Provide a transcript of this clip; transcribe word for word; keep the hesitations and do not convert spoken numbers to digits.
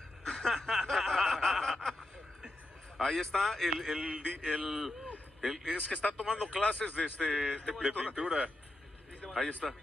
Ahí está el, el, el, el- es que está tomando clases de este de De pintura. Pintura. Ahí está.